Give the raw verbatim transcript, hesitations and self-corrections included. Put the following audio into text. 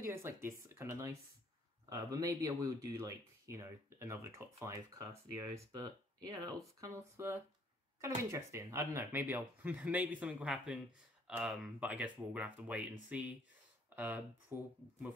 Videos like this are kind of nice, uh, but maybe I will do like, you know, another top five curse videos. But yeah, that was kind of uh, kind of interesting. I don't know, maybe I'll maybe something will happen, um, but I guess we're gonna have to wait and see uh, before,